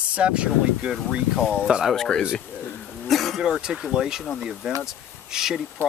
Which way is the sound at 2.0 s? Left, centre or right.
Centre.